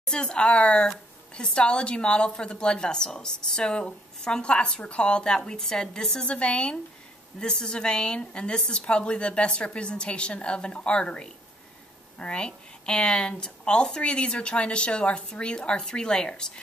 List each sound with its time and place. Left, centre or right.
0.0 s a woman's voice: centre
6.2 s speech: left